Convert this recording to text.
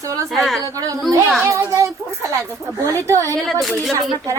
সাইকেলে করে। বলি তো। ফেলে দেবো, এগুলো।